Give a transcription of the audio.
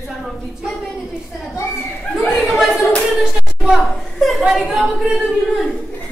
Mai bine, tu ești sănătos? Nu cred că mai să nu cred așa ceva. Mai degrabă cred în minuni.